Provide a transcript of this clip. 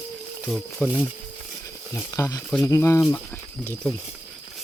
Tus phua neeb nws qab, phua neeb maj mam nce tuaj mus.